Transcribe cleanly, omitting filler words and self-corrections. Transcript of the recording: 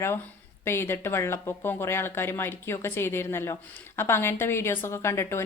പെയ്തിട്ട് വെള്ളപ്പൊക്കവും കുറേ ആൾക്കാർ മരിക്കുകയൊക്കെ ചെയ്തിരുന്നല്ലോ. അപ്പോൾ അങ്ങനത്തെ വീഡിയോസൊക്കെ കണ്ടിട്ട്.